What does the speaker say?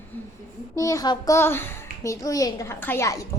นี่ครับก็มีตู้เย็นกับถังขยะอยู่ตรง